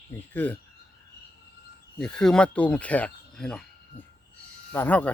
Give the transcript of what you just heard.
นี่คือมะตูมแขกพี่น้อง บ้านเฮาก็